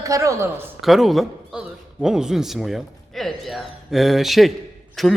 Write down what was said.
Karaoğlan olsun. Karaoğlan. Olur. Ama uzun isim o ya. Evet ya. Kömür.